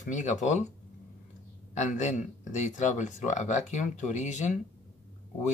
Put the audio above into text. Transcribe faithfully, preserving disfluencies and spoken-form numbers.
Megavolt, and then they travel through a vacuum to region.